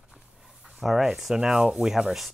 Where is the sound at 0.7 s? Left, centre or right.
Centre.